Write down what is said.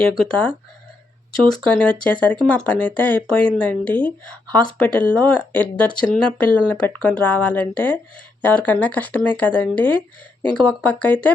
ఎగుతా చూసుకొని వచ్చేసరికి మా పని అయితే అయిపోయిందండి. హాస్పిటల్లో ఇద్దరు చిన్న పిల్లల్ని పెట్టుకొని రావాలంటే ఎవరికన్నా కష్టమే కదండి. ఇంకా ఒక పక్క అయితే.